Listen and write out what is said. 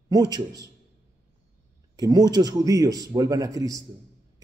Muchos. Que muchos judíos vuelvan a Cristo.